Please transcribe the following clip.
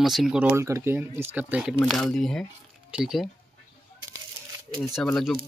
Machine को role करके इसका पैकेट में डाल दिए हैं, ठीक है। ऐसा वाला जो।